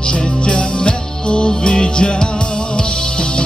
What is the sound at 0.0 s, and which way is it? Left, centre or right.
Music, centre.